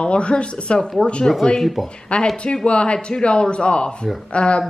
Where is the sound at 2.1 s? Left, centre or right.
Left.